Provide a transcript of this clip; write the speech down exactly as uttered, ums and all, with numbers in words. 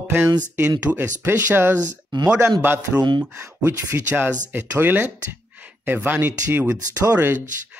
Opens into a spacious modern bathroom which features a toilet, a vanity with storage.